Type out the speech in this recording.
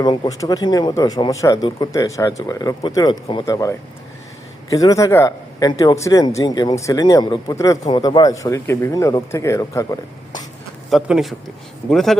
এবং কোষ্ঠকাঠিন্যের মতো সমস্যা দূর করতে সাহায্য করে। রোগ প্রতিরোধ ক্ষমতা বাড়ায়। খেজুরে থাকা অ্যান্টিঅক্সিডেন্ট, জিঙ্ক এবং সেলেনিয়াম রোগ প্রতিরোধ ক্ষমতা বাড়ায়, শরীরকে বিভিন্ন রোগ থেকে রক্ষা করে। তাৎক্ষণিক শক্তি। গুড়ে থাকা